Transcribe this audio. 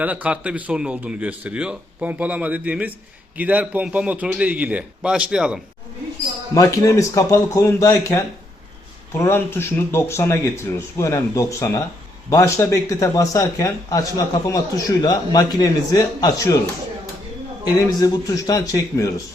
Ya da kartta bir sorun olduğunu gösteriyor. Pompalama dediğimiz gider pompa motoru ile ilgili. Başlayalım. Makinemiz kapalı konumdayken program tuşunu 90'a getiriyoruz. Bu önemli, 90'a. Başla beklete basarken açma kapama tuşuyla makinemizi açıyoruz. Elimizi bu tuştan çekmiyoruz.